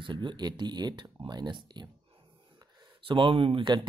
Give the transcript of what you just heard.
This will be 88 minus A. So now we can